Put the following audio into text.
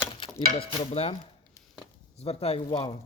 І без проблем. Звертаю увагу.